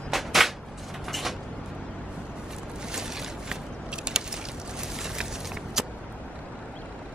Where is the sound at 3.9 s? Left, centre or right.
Right.